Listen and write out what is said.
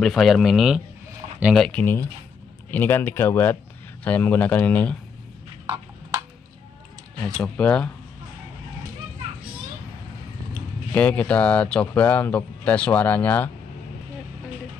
Amplifier mini yang kayak gini. Ini kan 3 watt, saya menggunakan ini. Saya coba. Oke, kita coba untuk tes suaranya.